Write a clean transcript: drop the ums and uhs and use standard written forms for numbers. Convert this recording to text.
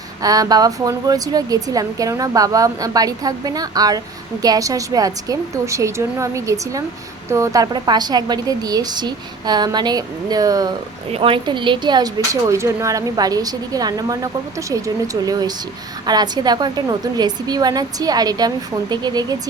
বাবা ফোন করেছিল, গেছিলাম, কেননা বাবা বাড়ি থাকবে না আর গ্যাস আসবে আজকে, তো সেই জন্য আমি গেছিলাম। তো তারপরে পাশে এক বাড়িতে দিয়ে এসেছি, মানে অনেকটা লেটে আসবে সে, ওই জন্য। আর আমি বাড়ি এসে দিকে রান্না বান্না করবো, তো সেই জন্য চলেও এসেছি। আর আজকে দেখো একটা নতুন রেসিপি বানাচ্ছি, আর এটা আমি ফোন থেকে দেখেছি।